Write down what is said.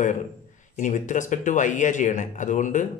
ഇനി with respect to Y ആ ചെയ്യണേ, അതുകൊണ്ട്.